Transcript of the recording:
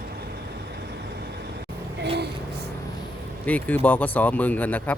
นี่คือบกสเมืองเงินนะครับ